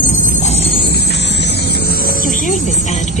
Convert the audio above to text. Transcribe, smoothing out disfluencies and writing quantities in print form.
You're hearing this ad.